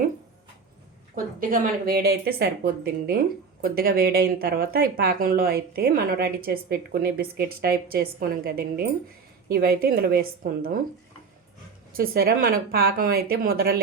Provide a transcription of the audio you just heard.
కొద్దిగా మనకు వేడైతే సరిపోద్దండి. కొద్దిగా వేడైన తర్వాత ఈ పాకంలో అయితే మనం రెడీ చేసి పెట్టుకునే బిస్కెట్స్ టైప్ చేసుకున్నాం కదండి, ఇవైతే ఇందులో వేసుకుందాం. చూసారా, మనకు పాకం అయితే ముదరలేదు.